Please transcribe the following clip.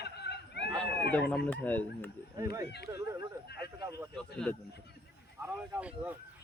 এটা মনে আপনি। এটা।